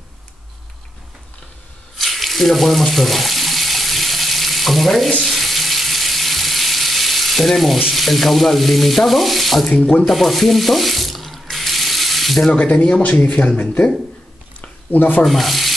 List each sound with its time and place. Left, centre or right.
2.0 s water tap: centre
5.2 s frying: centre
10.0 s sink: centre
12.5 s speech: left
14.6 s a sound: left
15.2 s frying: centre